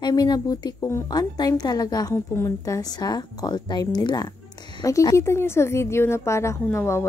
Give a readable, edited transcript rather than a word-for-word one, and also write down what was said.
Ay minabuti kong on time talaga akong pumunta sa call time nila. Makikita niyo sa video na para akong nawawala.